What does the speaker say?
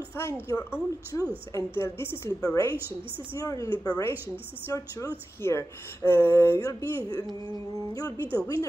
Find your own truth, and this is liberation. This is your liberation. This is your truth here. You'll be the winner.